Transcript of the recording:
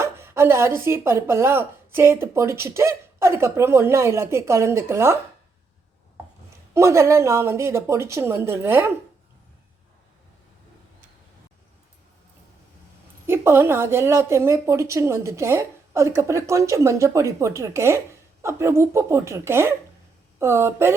அந்த அரிசி பருப்பெல்லாம் சேர்த்து பொடிச்சிட்டு அதுக்கப்புறம் ஒன்றா எல்லாத்தையும் கலந்துக்கலாம். முதல்ல நான் வந்து இதை பொடிச்சுன்னு வந்துடுறேன். இப்போ நான் அது எல்லாத்தையுமே பொடிச்சுன்னு வந்துட்டேன். அதுக்கப்புறம் கொஞ்சம் மஞ்சள் பொடி போட்டிருக்கேன். அப்புறம் உப்பு போட்டிருக்கேன்.